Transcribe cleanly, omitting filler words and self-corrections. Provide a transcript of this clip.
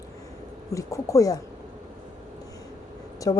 우리 코코야.